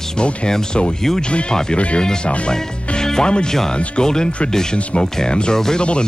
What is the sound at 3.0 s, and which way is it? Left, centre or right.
Music, left.